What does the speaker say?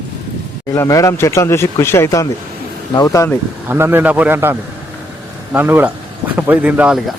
ఇలా మేడం చెట్లను చూసి ఖుషి అవుతుంది, నవ్వుతుంది, అన్నం తిండా పోరి అంటుంది. నన్ను కూడా పోయి తిని రావాలి ఇక.